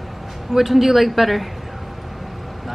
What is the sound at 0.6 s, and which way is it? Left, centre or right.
Speech, centre.